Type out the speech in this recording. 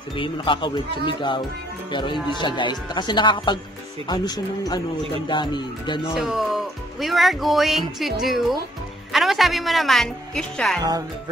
Sabihin mo nakaka-weird sumigaw, pero hindi siya, guys. Kasi nakakapag, ano siya ng ano, damdamin, ganon. So, we were going to do, ano masabi mo naman, Christian?